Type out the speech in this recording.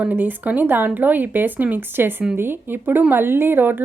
కొన్ని తీసుకొని దాంట్లో ఈ పేస్ట్ని మిక్స్ చేసింది. ఇప్పుడు మళ్ళీ రోట్లో.